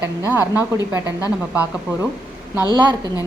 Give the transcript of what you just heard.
அருணாக்குடி pattern தான் நம்ம பார்க்க போகிறோம். நல்லா இருக்குங்க.